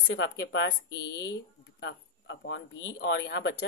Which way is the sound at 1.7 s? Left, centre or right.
Left.